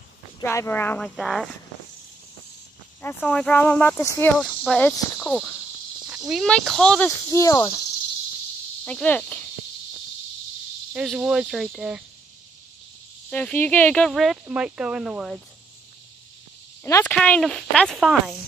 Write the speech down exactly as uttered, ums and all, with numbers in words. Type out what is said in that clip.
Drive around like that. That's the only problem about this field, but it's cool. We might call this field. Like, look. There's woods right there. So if you get a good rip, it might go in the woods. And that's kind of, that's fine.